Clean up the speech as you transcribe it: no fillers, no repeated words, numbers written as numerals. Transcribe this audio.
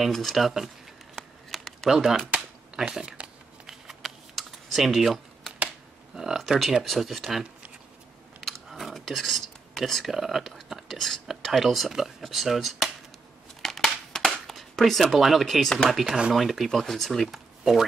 And stuff, and well done, I think. Same deal. 13 episodes this time. Not discs, titles of the episodes. Pretty simple. I know the cases might be kind of annoying to people because it's really boring.